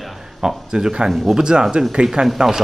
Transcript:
好，这就看你，我不知道，这个可以看到时候。